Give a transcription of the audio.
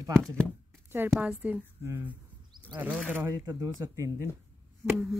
5 दिन। 4-5 दिन। रौद रहे तो 2 से 3 दिन।